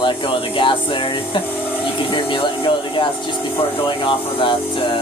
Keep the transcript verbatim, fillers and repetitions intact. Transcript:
Let go of the gas there. You can hear me letting go of the gas just before going off of that uh,